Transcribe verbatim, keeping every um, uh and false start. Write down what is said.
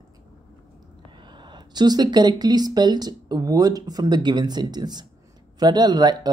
Choose the correctly spelled word from the given sentence. Fragile.